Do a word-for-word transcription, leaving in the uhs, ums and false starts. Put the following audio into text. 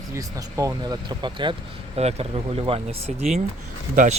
Звісно ж, повний електропакет, електрорегулювання сидінь, датчик.